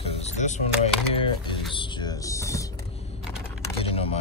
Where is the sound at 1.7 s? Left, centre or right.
Centre.